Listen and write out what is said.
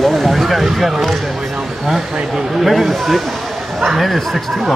He's got a little bit. Huh? Maybe the stick's too long.